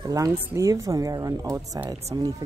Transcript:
Long sleeve when we are run outside, so we need to.